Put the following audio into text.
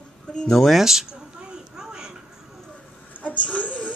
No ass? Don't bite, Rowan. A tree.